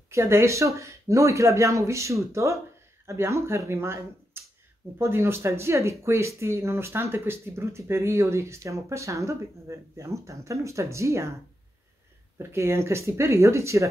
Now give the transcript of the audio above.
Che adesso noi che l'abbiamo vissuto abbiamo un po' di nostalgia di questi, nonostante questi brutti periodi che stiamo passando, abbiamo tanta nostalgia, perché in questi periodi ci